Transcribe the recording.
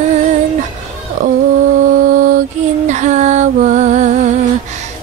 O ginhawa.